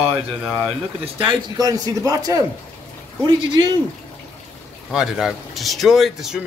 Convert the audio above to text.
I don't know. Look at the state. You can't even see the bottom. What did you do? I don't know. Destroyed the swimming.